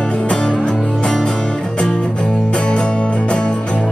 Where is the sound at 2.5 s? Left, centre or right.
Left.